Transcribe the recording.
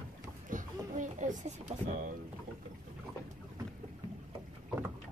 Oui, ça c'est pas ça. Ah, 3, 4.